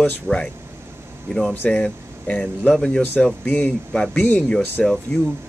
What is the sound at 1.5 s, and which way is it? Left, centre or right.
Speech, centre.